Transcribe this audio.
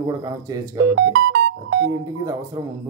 కూడా కనెక్ట్ చేయొచ్చు. కాబట్టి ప్రతి ఇంటికి ఇది అవసరం ఉంటుంది.